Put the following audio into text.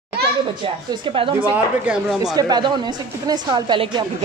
के बच्चा है तो इसके पैदा होने से, दीवार पे कैमरा इसके पैदा होने से कितने साल पहले की आपकी?